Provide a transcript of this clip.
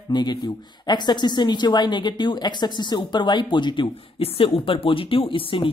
Negative. X axis से नीचे Y negative, x axis से ऊपर वाई पॉजिटिव, इससे ऊपर पॉजिटिव, इससे नीचे।